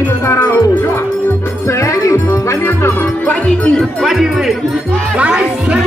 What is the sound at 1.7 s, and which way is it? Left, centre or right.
Music, left.